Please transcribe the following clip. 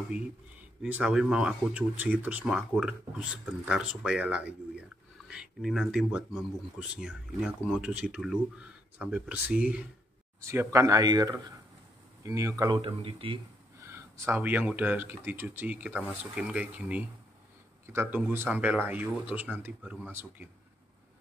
Ini sawi mau aku cuci terus mau aku rebus sebentar supaya layu ya. Ini nanti buat membungkusnya. Ini aku mau cuci dulu sampai bersih. Siapkan air. Ini kalau udah mendidih, sawi yang udah kita cuci kita masukin kayak gini. Kita tunggu sampai layu terus nanti baru masukin.